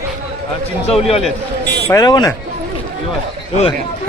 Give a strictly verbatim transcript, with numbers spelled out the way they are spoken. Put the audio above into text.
चिंचवलीवाले. पहिला कोण आहे? होय.